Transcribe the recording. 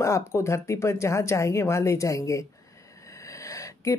आपको धरती पर जहाँ चाहेंगे वहाँ ले जाएंगे।